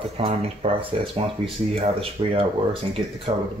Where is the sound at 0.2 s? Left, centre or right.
Right.